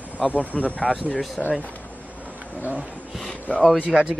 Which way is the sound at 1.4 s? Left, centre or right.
Centre.